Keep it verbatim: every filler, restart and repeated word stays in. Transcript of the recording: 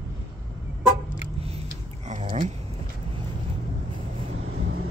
All right.